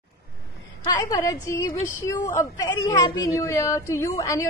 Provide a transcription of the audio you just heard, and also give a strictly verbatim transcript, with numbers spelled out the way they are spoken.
Hi Bharat ji, wish you a very happy new year to you and your